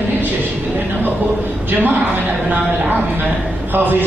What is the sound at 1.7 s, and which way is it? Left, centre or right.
Speech, right.